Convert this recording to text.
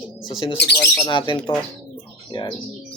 So sinusubuan pa natin to. Yan.